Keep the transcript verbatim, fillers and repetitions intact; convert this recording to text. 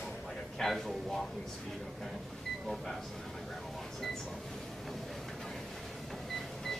Like a casual walking speed, okay? A little faster than that, my grandma walks that slow.